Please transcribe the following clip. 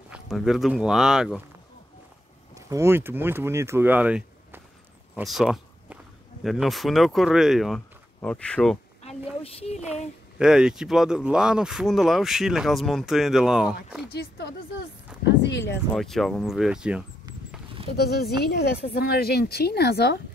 Na beira de um lago. Muito, muito bonito lugar aí. Olha só. E ali no fundo é o correio, ó. Ó que show. Ali é o Chile. É, e aqui lá no fundo lá é o Chile, naquelas montanhas de lá, ó. Aqui diz todas as ilhas. Ó, aqui, ó, vamos ver aqui, ó. Todas as ilhas, essas são argentinas, ó.